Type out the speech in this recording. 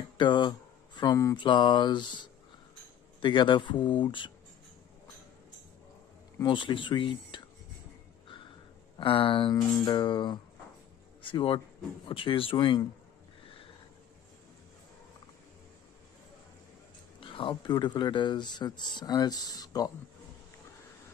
Nectar from flowers. They gather foods, mostly sweet, and see what she is doing. How beautiful it is. It's gone.